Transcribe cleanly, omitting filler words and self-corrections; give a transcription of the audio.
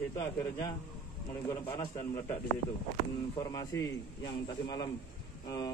Itu akhirnya menimbulkan panas dan meledak di situ. Informasi yang tadi malam.